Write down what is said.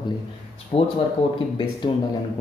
Sports వర్కౌట్కి best ఉండాలి.